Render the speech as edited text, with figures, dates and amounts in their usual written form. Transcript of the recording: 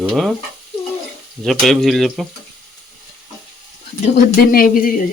చెప్పు, ఏబిసిడీ చెప్పు. పొద్దు పొద్దున్నే ఏబిసిడి.